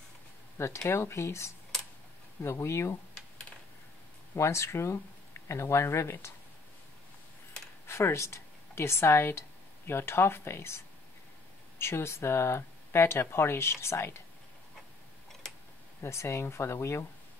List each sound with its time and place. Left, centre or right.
0.6 s speech: left
4.4 s speech: left
7.8 s speech: left
11.8 s speech: left
16.0 s speech: left